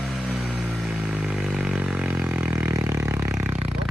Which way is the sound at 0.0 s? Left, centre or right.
Centre.